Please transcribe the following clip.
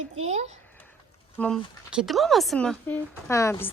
Kedi maması mı? Ha, biz.